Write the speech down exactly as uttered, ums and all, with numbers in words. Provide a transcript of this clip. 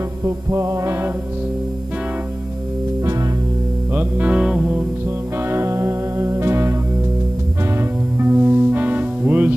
For parts unknown to man. Was.